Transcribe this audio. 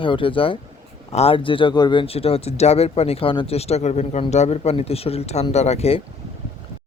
উঠে যায়। আর যেটা করবেন সেটা হচ্ছে ডাবের পানি খাওয়ানোর চেষ্টা করবেন, কারণ ডাবের পানিতে শরীর ঠান্ডা রাখে।